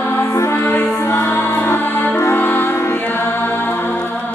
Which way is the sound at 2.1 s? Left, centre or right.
Left.